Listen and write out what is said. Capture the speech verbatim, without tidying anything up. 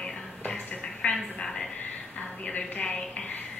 Um, texted my friends about it uh, the other day, and